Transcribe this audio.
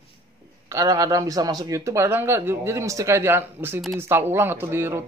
Kadang-kadang bisa masuk YouTube, kadang enggak. Jadi mesti kayak mesti diinstal ulang atau di root.